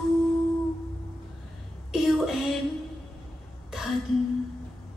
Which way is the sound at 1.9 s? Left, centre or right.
Centre.